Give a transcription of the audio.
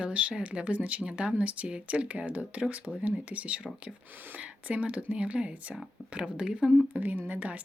Лише для визначення давності тільки до 3,5 тисяч років. Цей метод не є правдивим, він не дасть.